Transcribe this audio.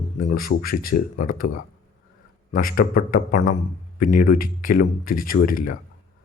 നിങ്ങൾ സൂക്ഷിച്ച് നടത്തുക. നഷ്ടപ്പെട്ട പണം പിന്നീടൊരിക്കലും തിരിച്ചു വരില്ല.